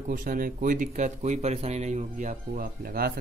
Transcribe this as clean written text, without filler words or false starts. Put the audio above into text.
Question है, कोई दिक्कत कोई परेशानी नहीं होगी आपको, आप लगा सकते।